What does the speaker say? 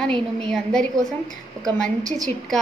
నేను మీ అందరి కోసం ఒక మంచి చిట్కా.